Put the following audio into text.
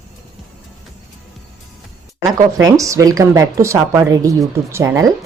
வணக்கம் friends, welcome back to Sappadu ready YouTube channel.